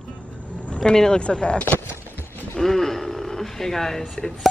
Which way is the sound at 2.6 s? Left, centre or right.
Centre.